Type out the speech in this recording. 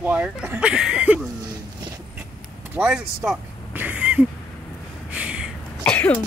Wire. Why is it stuck?